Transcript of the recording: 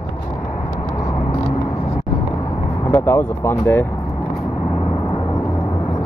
I bet that was a fun day.